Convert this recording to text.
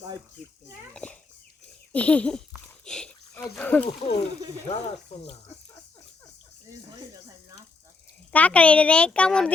কাকড়া এটা কামড়।